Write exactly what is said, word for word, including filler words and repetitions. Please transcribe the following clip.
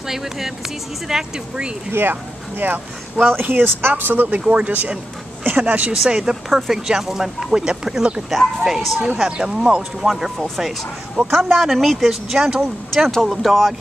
Play with him because he's, he's an active breed. Yeah, yeah. Well, he is absolutely gorgeous, and, and as you say, the perfect gentleman with the, look at that face. You have the most wonderful face. Well, come down and meet this gentle, gentle dog.